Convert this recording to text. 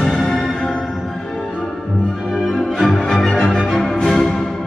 (no speech)